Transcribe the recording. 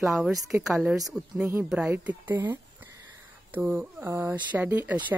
Flowers के colours उतने ही bright दिखते हैं। तो शेडी।